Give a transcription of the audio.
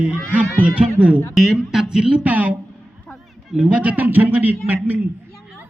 ห้ามเปิดช่องโหว่เกมตัดสินหรือเปล่า หรือว่าจะต้องชมกันอีกแมตช์หนึ่ง